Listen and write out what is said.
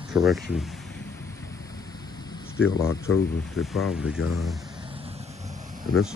Correction. Still October, they're probably gone. And this